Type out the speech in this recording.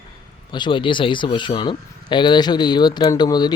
പശു വലിയ സൈസ് പശുവാണ്. ഏകദേശം ഒരു 22 മുതൽ